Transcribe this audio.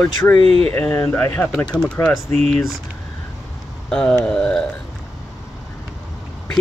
Tree, and I happen to come across these.